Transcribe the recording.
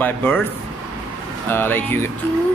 By birth, like you.